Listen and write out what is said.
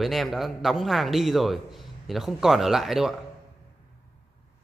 Bên em đã đóng hàng đi rồi thì nó không còn ở lại đâu ạ.